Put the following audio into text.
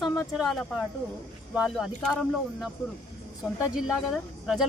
సంవత్సరాల పాటు వాళ్ళు అధికారంలో ఉన్నప్పుడు సొంత జిల్లా కదా, ప్రజల.